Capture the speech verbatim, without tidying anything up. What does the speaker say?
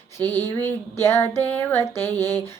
Shri ವಿದ್ಯಾದೇವತೆಯೇ.